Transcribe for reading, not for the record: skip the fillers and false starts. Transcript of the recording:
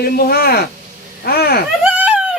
Mo ha? Ha?